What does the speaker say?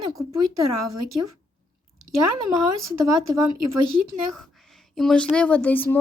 Купуйте равликів. Я намагаюся давати вам і вагітних, і, можливо, десь.